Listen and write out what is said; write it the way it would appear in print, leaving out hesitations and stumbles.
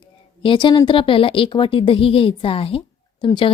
याच्यानंतर आपल्याला एक वाटी दही घ्यायचं आहे. तुमच्या